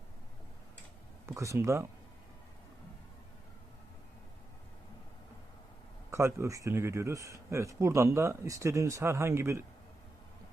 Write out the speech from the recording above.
Bu kısımda kalp ölçtüğünü görüyoruz. Evet, buradan da istediğiniz herhangi bir